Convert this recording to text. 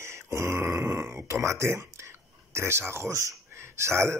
Un tomate, 3 ajos, sal.